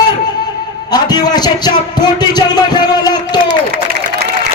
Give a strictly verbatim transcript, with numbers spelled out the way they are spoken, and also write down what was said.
आदिवासीच्या पोटी जन्म घ्यावा लागतो.